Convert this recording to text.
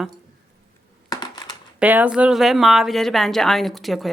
Beyazları ve mavileri bence aynı kutuya koyalım.